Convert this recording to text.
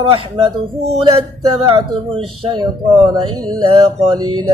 رحمته لاتبعتم الشيطان إلا قليلا.